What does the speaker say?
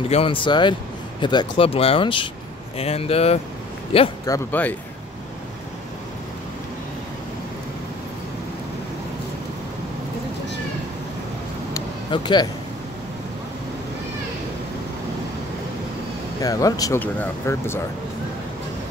To go inside, hit that club lounge, and yeah, grab a bite. Okay. Yeah, a lot of children out. Very bizarre.